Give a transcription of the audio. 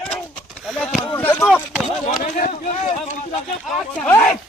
અલ્યા, શાંતિ રાખો.